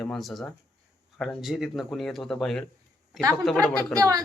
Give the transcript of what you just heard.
माणसाचा, कारण जे तिथनं कोणी येत होतं बाहेर ते फक्त बडबड करत होते.